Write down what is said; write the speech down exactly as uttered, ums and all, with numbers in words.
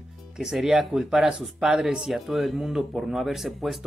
Que sería culpar a sus padres y a todo el mundo por no haberse puesto.